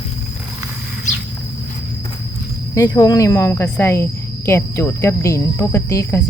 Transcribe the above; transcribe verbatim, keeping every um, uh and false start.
ในทงนี่มอมก็ใส่แกบจูดกับดิน ปกติก็